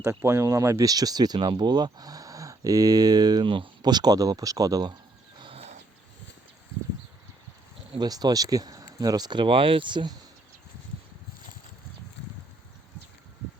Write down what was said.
Так поняв, вона найбільш чувствительна була. І, ну, пошкодило. Листочки не розкриваються.